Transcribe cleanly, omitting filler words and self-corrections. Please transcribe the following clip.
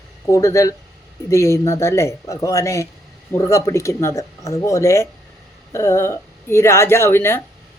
കൂടുതൽ ഇത് ചെയ്യുന്നതല്ലേ, ഭഗവാനെ മുറുകെ പിടിക്കുന്നത്. അതുപോലെ ഈ രാജാവിന്.